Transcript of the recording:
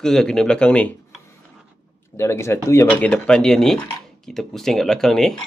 Kan kena belakang ni. Dan lagi satu yang bahagian depan dia ni, kita pusing kat belakang ni.